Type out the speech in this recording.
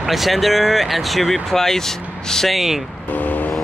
I send it to her and she replies saying,